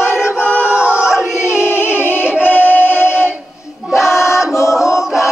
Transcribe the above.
Първо ли бе да го.